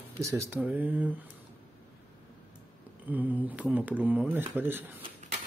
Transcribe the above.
¿Qué es esto? Como plumones parece.